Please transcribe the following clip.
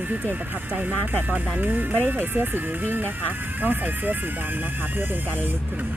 ที่เจนประทับใจมาก แต่ตอนนั้นไม่ได้ใส่เสื้อสีนี้วิ่งนะคะ ต้องใส่เสื้อสีดำนะคะ เพื่อเป็นการระลึกถึง